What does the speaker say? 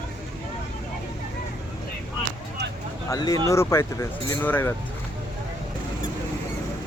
ಅಲ್ಲಿ 200 ರೂಪಾಯಿ ಆಯ್ತು ಫ್ರೆಂಡ್ಸ್, ಇಲ್ಲಿ 150.